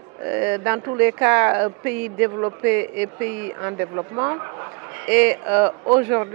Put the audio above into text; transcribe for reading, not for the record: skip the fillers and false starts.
Dans tous les cas, pays développés et pays en développement. Et aujourd'hui,